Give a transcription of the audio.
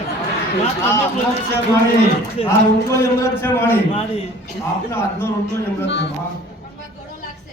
આ અમૃત છે માળી, આ રોટલો જ અમૃત છે માળી. આપના હાથનો રોટલો જ અમૃત છે માં. ગળો લાગશે.